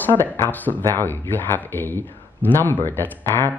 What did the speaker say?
Outside the absolute value, you have a number that's at